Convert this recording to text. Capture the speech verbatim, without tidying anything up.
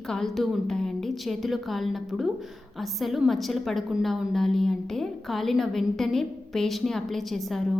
కాలుతూ ఉంటాయండి. చేతులు కాలినప్పుడు అస్సలు మచ్చలు పడకుండా ఉండాలి అంటే కాలిన వెంటనే పేస్ట్ని అప్లై చేశారు.